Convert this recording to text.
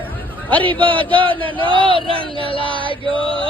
હરિભજન નો રંગ લાગ્યો.